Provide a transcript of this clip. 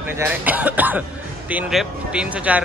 जा रहे 3 रेप, 3 से 4।